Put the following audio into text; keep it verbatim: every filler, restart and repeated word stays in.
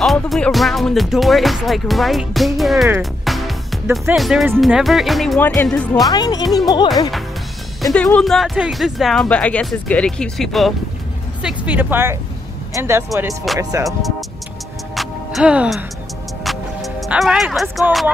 All the way around when the door is like right there. The fence, there is never anyone in this line anymore. And they will not take this down, but I guess it's good. It keeps people six feet apart, and that's what it's for, so. All right, let's go.